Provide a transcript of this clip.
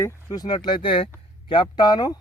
చూసినట్లయితే క్యాప్టాను,